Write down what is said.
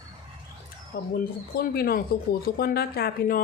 ขอบบุญขอบคุณพี่น้องสุผู้สุคนเด้อจ้าพี่น้อง